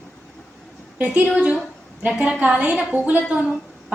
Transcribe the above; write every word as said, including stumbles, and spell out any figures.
ప్రతిరోజు రకరకాలైన పువ్వులతోనూ.